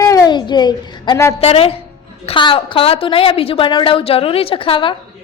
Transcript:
લઈ ગઈ. અને અત્યારે ખવાતું નહીં, આ બીજું બનાવડાવવું જરૂરી છે ખાવા.